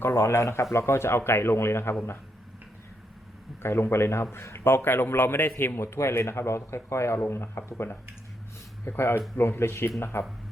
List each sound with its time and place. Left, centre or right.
0.0 s a man's voice: left
3.6 s a man's voice: left